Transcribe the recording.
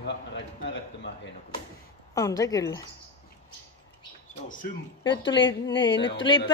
Ihan äärettömän hieno. On se kyllä. Se on symppa. Nyt tuli, niin, nyt tuli.